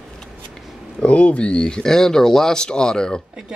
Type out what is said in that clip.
Ovi, and our last auto.